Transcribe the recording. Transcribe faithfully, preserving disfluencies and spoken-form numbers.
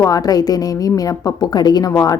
Water అయితేనేమి, మినప్పప్పు కడిగిన వాటర్.